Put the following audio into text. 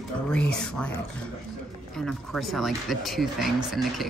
Bracelet. And of course I like the two things in the case.